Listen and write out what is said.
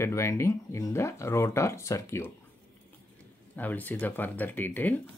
Winding in the rotor circuit. I will see the further detail.